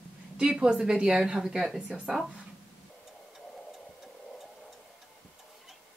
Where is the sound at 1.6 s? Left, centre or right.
Centre.